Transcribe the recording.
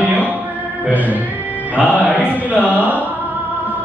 네. 아, 알겠습니다.